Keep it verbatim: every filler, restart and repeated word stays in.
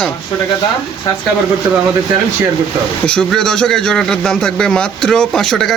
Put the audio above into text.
পাঁচশো টাকা দাম, সাবস্ক্রাইবার করতে হবে, আমাদের চ্যানেল শেয়ার করতে হবে। তো সুপ্রিয় দর্শক, এই জোড়াটার দাম থাকবে মাত্র পাঁচশো টাকা।